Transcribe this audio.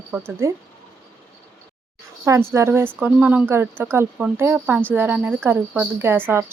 అయిపోతుంది. పంచదార వేసుకొని మనం గరిటతో కలుపుకుంటే పంచదార అనేది కరిగిపోద్ది. Gas off.